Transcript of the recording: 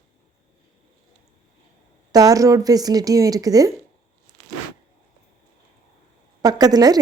தார் ரோட் ஃபெசிலிட்டியும் இருக்குது. பக்கத்தில்.